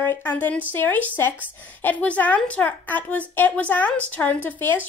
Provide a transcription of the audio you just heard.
And in Series 6, it was Anne's turn to face